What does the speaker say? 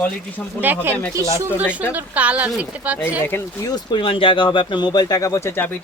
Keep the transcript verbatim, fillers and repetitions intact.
Quality সম্পূর্ণ হবে। আমি একটা দেখেন কি সুন্দর লাস্ট একটা সুন্দর কালার দেখতে পাচ্ছেন। এই দেখেন, হিউজ পরিমাণ জায়গা হবে আপনার মোবাইল, টাকা পয়সা, চাবি।